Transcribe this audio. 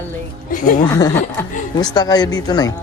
Oo. Kumusta kayo dito, Nay?